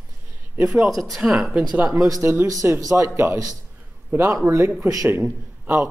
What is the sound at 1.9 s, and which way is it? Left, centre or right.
Speech, right.